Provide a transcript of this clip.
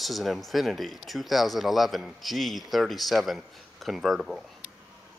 This is an Infiniti 2011 G37 convertible.